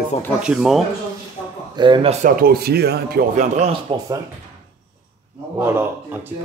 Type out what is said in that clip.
Descend tranquillement. Et merci à toi aussi, hein. Et puis on reviendra, hein, je pense. Hein. Voilà, un petit peu.